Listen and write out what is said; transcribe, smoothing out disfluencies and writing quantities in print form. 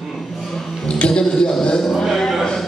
Quelqu'un me dit Amen.